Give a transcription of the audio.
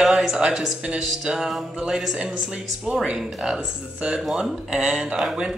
Guys, I just finished the latest Endlessly Exploring. This is the third one, and I went